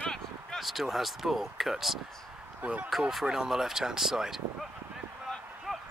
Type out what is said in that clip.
Still has the ball, cuts. Will call for it on the left-hand side.